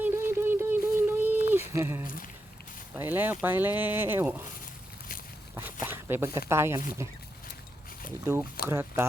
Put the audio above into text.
ไปแล้ว ไปแล้ว ไป ไป ไปเบิ่งกระต่ายกัน ไปดูกระต่